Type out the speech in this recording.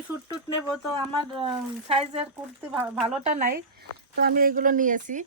Sweet টুট নেবো, তো আমার সাইজের কুর্তি ভালোটা নাই, তো আমি এগুলো নিয়েছি।